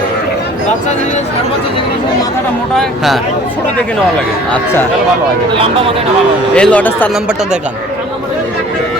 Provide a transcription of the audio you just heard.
বাচ্চা জিনিস, ষাঁড় বাচ্চা যেগুলো সব মাথাটা মোটা, ছোট দেখে নেওয়া লাগে। আচ্ছা। তাহলে ভালো হয়। এটা লম্বা মাথা, এটা ভালো হয়। এই লটের 4 নাম্বারটা দেখান।